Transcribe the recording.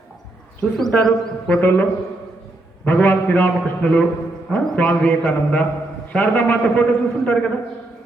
చూస్తుంటారు ఫోటోల్లో భగవాన్ శ్రీరామకృష్ణులు, స్వామి వివేకానంద, శారదామాత ఫోటో చూస్తుంటారు కదా.